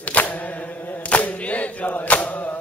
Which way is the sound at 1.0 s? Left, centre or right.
Left.